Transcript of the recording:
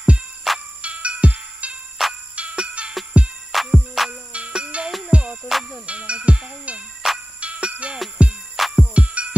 Yun, oh, wala oh. Hindi, ayun oh, tulad nun. Oh, nakikita ko yun. Yan, oh. Oh.